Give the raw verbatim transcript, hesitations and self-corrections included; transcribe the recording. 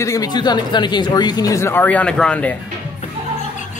Either gonna be two Thunder, Thunder Kings, or you can use an Ariana Grande.